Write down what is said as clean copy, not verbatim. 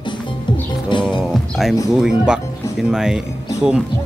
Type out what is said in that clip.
So I'm going back in my home.